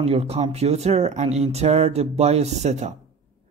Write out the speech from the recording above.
Your computer and enter the BIOS setup.